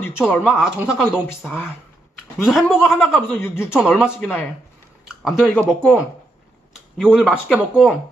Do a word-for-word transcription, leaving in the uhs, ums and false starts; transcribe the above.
육천 얼마? 아, 정상 가격 너무 비싸. 무슨 햄버거 하나가 무슨 육천 얼마씩이나 해. 아무튼 이거 먹고, 이거 오늘 맛있게 먹고.